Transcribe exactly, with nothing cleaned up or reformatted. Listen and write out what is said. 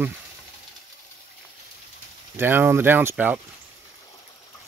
Down the downspout.